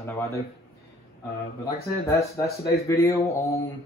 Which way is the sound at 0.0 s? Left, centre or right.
Centre.